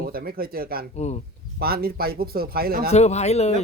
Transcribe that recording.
แต่ไม่เคยเจอกัน อืม ป้านี่ไปปุ๊บเซอร์ไพรส์เลยนะ เซอร์ไพรส์เลย